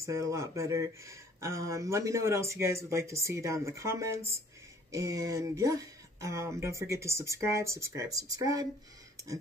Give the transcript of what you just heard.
Said a lot better. Let me know what else you guys would like to see down in the comments. And yeah, don't forget to subscribe, subscribe, subscribe. And